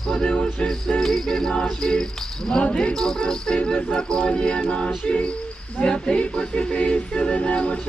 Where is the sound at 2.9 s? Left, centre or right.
Centre.